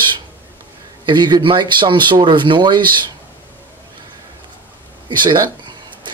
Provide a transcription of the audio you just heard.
If you could make some sort of noise, you see that?